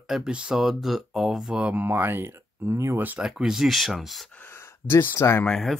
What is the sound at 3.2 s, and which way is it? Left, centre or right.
Speech, centre.